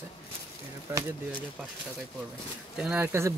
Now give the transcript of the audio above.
এটার প্রাইস 2500 টাকায় পড়বে। তো এখানে আরেকটা আছে।